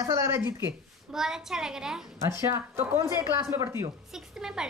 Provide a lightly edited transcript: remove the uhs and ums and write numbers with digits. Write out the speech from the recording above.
कैसा लग रहा है जीत के? बहुत अच्छा लग रहा है। अच्छा, तो कौन से क्लास में पढ़ती हो? 6th में पढ़।